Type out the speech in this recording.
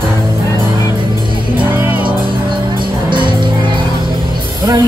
Maraming